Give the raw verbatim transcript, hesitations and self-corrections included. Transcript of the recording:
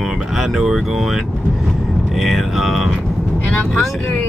But I know where we're going, and um, And I'm hungry.